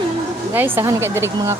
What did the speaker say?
Guys, sahan kay diri mga.